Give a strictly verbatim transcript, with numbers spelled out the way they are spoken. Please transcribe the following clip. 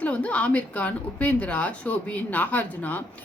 வந்து ஆமீர் கான், உபேந்திரா, ஷோபின், நாகார்ஜுனா.